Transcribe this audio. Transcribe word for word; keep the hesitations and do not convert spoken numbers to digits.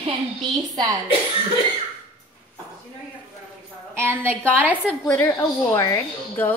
And B says. And the Goddess of Glitter Award goes.